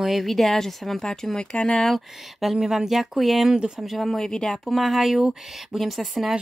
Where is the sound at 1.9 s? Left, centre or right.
Centre.